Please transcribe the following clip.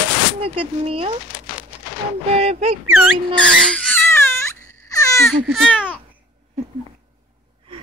Look at me. Oh. I'm very big boy now.